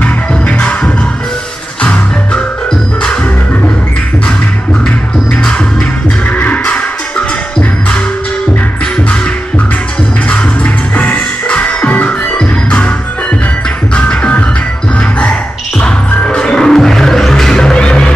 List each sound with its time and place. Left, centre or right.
0.0 s music: left
6.3 s music: left
10.3 s music: left
12.4 s music: left
13.9 s music: left
16.3 s music: centre